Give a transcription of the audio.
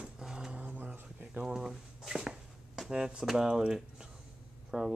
What else we got going on? That's about it. Probably.